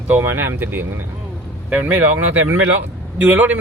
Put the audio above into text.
โตมาหน้ามันจะเหลืองนะ แต่มันไม่ร้องเนาะแต่มันไม่ร้องอยู่ในรถนี่。